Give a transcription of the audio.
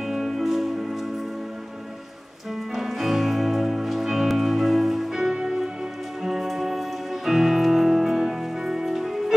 (no speech)